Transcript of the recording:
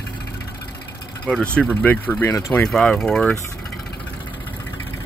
Motor's super big for being a 25 horse.